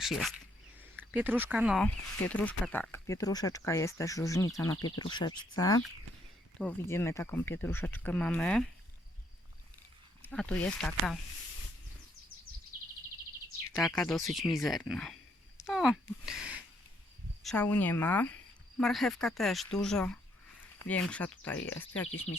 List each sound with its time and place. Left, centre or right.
0.0 s speech: centre
10.2 s speech: centre
13.7 s speech: centre
22.0 s speech: left